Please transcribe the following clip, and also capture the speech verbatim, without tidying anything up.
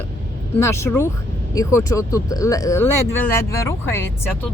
Наш рух, і хочу отут ледве-ледве рухається. Тут.